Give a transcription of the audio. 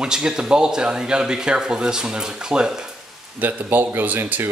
Once you get the bolt out, and you got to be careful of this one, there's a clip that the bolt goes into.